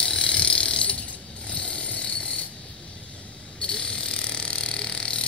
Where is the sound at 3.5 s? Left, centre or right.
Centre.